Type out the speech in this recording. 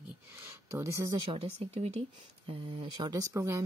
तो this is the shortest activity, shortest program.